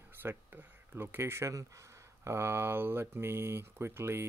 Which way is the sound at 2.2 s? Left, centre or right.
Right.